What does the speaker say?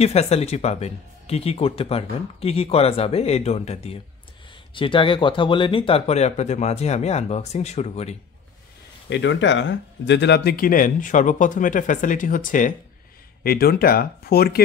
কি ফ্যাসিলিটি পাবেন, কি কি করতে পারবেন, কি কি করা যাবে এই ড্রোনটা দিয়ে, সেটা আগে কথা বলে নিই, তারপরে আপনাদের মাঝে আমি আনবক্সিং শুরু করি। এই ড্রোনটা যদি আপনি কিনেন, সর্বপ্রথম এটা ফ্যাসিলিটি হচ্ছে এই ড্রোনটা 4K।